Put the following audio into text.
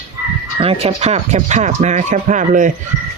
แคปภาพ แคปภาพนะคะ แคปภาพเลย